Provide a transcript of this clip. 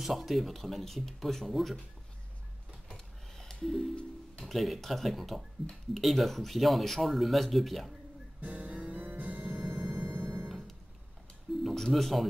Sortez votre magnifique potion rouge. Donc là, il va être très très content. Et il va vous filer en échange le masque de pierre. Donc je me sens